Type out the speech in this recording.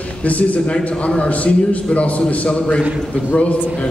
This is a night to honor our seniors, but also to celebrate the growth and